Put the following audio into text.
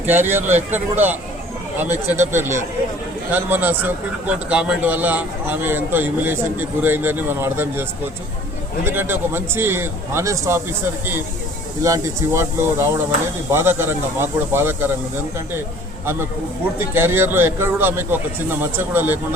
క్యారియర్లో ఎక్కడ కూడా ఆమెకు చెడ్డ పేరు లేదు. కానీ మొన్న supreme court comment వల్ల ఆమె ఎంతో హ్యూమిలేషన్కి గురైందని మనం అర్థం చేసుకోవచ్చు. ఎందుకంటే ఒక మంచి హానెస్ట్ ఆఫీసర్కి ఇలాంటి చివాట్లు రావడం అనేది బాధాకరంగా, మాకు కూడా బాధాకరంగా ఉంది. ఎందుకంటే ఆమె పూర్తి క్యారియర్లో ఎక్కడ కూడా ఆమెకు ఒక చిన్న మచ్చ కూడా లేకుండా.